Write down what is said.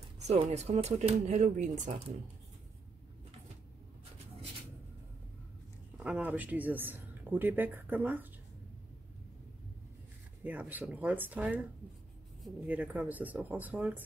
So, und jetzt kommen wir zu den Halloween-Sachen. Einmal habe ich dieses Goodiebag gemacht. Hier habe ich so ein Holzteil. Und hier der Kürbis ist auch aus Holz.